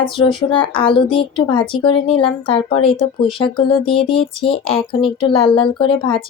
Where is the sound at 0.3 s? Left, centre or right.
Centre.